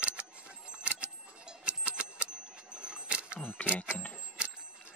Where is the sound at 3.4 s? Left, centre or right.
Left.